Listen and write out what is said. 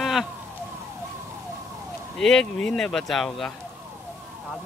एक भी नहीं बचा होगा।